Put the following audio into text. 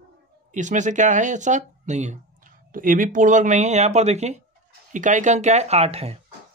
इसमें से क्या है 7 नहीं है, तो ये भी पूर्ण वर्ग नहीं है। यहाँ पर देखिए इकाई का अंक क्या है, 8 है।